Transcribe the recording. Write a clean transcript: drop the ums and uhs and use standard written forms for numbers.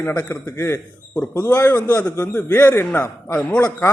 நடக்கிறதுக்கு ஒரு பொதுவாகவே வந்து அதுக்கு வந்து வேர் என்ன, அது மூல.